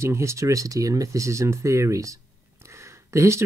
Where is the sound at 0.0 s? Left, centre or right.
Right.